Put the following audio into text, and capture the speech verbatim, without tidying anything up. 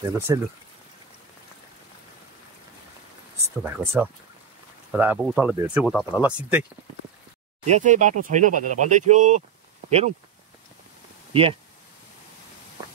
हेर्नुहोस् है लु, यस्तो भएको छ। र अब उतालाई भेट्छु म तपाईँलाई ल सिधै। यहाँ चाहिँ बाटो छैन भनेर भन्दै थियो, हेरौँ यहाँ।